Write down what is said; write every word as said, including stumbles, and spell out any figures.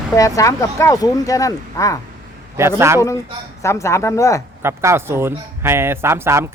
แปดสามกับเก้าศูนย์แค่นั้น อ่า แปดสาม ตัวหนึ่งสามสามทำเลย กับ เก้าสิบ ให้ สามสิบสาม